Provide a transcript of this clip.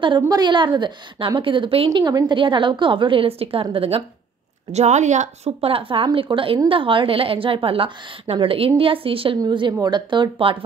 ரொம்ப ரியலாக இருந்தது. நமக்கு இது பெயிண்டிங் அப்படின்னு தெரியாத அளவுக்கு அவ்வளோ ரியலிஸ்டிக்காக இருந்ததுங்க. ஜாலியாக சூப்பராக ஃபேமிலி கூட இந்த ஹாலிடேல என்ஜாய் பண்ணலாம். நம்மளோட இந்தியா சீஷெல் மியூசியமோட தேர்ட் பார்ட்.